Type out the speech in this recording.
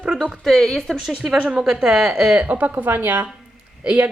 Produkty, jestem szczęśliwa, że mogę te opakowania jak